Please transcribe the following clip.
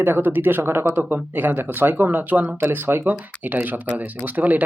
দেখো তো দ্বিতীয় সংখ্যাটা কত কম, এখানে দেখো 6 কম না 54, তাহলে 6 কম, এটাই শতকরা দিয়েছে। বুঝতে পারলে? এটা।